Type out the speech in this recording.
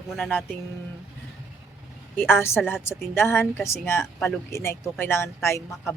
Muna nating iasa lahat sa tindahan kasi nga palugi na ito. Kailangan tayong.